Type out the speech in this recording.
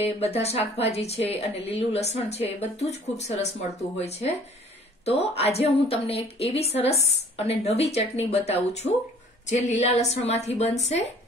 બધા શાકભાજી છે અને લીલું લસણ છે, બધું જ ખૂબ સરસ મળતું હોય છે. તો આજે હું તમને એક એવી સરસ અને નવી ચટણી બતાવું છું જે લીલા લસણમાંથી બનશે.